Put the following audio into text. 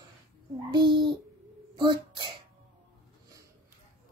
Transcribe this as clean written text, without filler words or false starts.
B pot.